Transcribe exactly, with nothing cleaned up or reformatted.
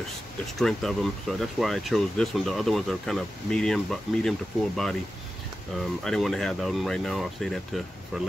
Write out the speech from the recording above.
The strength of them. So that's why I chose this one. The other ones are kind of medium, but medium to full body. Um, I didn't want to have that one right now. I'll say that to for later.